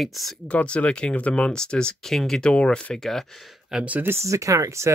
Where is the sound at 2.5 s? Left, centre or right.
Left.